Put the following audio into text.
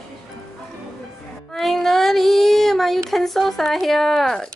Finally, my utensils are here.